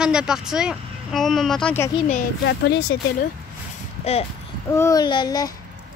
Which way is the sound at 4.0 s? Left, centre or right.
Left.